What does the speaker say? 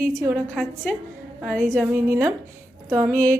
দিয়েছি, ওরা খাচ্ছে। আর এই যে আমি নিলাম। তো আমি এই